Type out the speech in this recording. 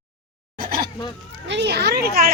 யாரடி?